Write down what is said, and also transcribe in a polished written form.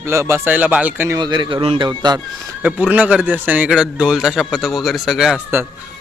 आपलं बसायला बाल्कनी वगैरे करून ठेवतात. हे पूर्ण गर्दी असते आणि इकडं ढोल ताशा पथक वगैरे सगळे असतात.